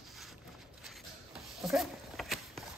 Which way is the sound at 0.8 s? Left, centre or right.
Centre.